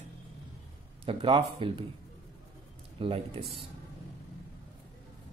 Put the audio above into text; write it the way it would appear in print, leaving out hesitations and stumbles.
The graph will be like this.